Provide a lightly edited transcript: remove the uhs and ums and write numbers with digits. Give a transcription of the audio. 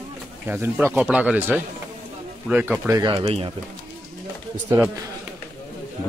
यहाँ चाहिँ पूरा कपड़ा का रहेछ है, पूरा कपड़े का है भाई यहाँ पे। इस तरफ।